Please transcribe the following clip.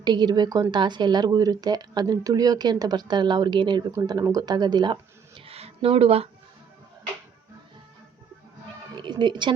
ಇರಬೇಕು ಅಂತ ಆಸೆ ಎಲ್ಲರಿಗೂ ಇರುತ್ತೆ. ಅದನ್ನು ತುಳಿಯೋಕೆ ಅಂತ ಬರ್ತಾರಲ್ಲ, ಅವ್ರಿಗೆ ಏನು ಹೇಳಬೇಕು ಅಂತ ನಮಗೆ ಗೊತ್ತಾಗೋದಿಲ್ಲ. ನೋಡುವ.